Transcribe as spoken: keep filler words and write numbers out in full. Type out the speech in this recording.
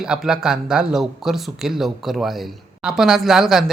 आपला कांदा लवकर सुकेल, लवकर वाळेल. आपण आज लाल कांद्या.